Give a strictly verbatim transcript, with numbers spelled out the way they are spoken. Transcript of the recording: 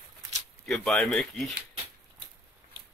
Goodbye, Mickey.